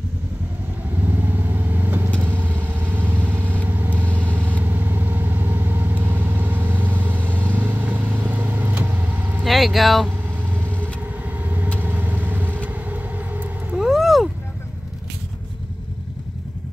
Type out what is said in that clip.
There you go. Woo!